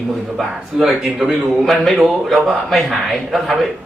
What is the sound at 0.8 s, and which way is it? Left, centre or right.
Speech, centre.